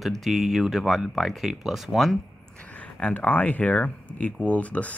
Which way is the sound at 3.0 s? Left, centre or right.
Left.